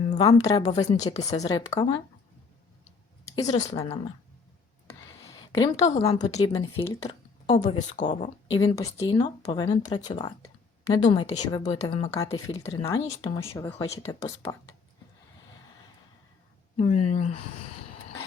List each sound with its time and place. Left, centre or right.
0.1 s speech: centre
1.5 s speech: centre
3.3 s speech: left
4.9 s a sound: centre
6.5 s speech: centre
8.5 s speech: centre
14.0 s speech: left
16.7 s speech: left